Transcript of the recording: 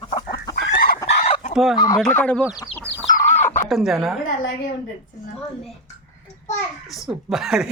పో బిడ్డల కాడ పో. జానా. కూడా అలాగే ఉండేది చిన్నప్పుడు. సూపర్.